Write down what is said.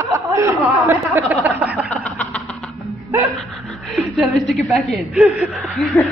So let me stick it back in.